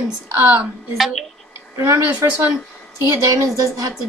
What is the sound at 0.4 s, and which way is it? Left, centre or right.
Speech, right.